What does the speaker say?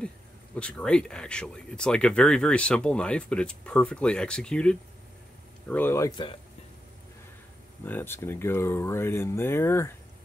Looks great, actually. It's like a very, very simple knife, but it's perfectly executed. I really like that. That's going to go right in there.